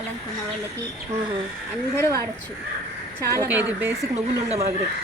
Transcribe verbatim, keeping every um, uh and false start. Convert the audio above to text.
అనుకున్న వాళ్ళకి అందరూ వాడచ్చు. చాలా. ఓకే, ఇది బేసిక్ నువ్వులుండ మాదిరి.